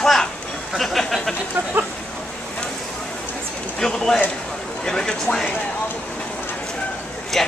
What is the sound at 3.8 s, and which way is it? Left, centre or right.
A woman's voice, centre.